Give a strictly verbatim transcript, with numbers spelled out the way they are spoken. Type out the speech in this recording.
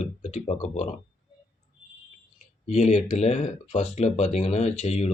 பற்றி பார்க்க போகிறோம். இயல் எட்டில் ஃபஸ்ட்டில் பார்த்தீங்கன்னா செய்யுள்.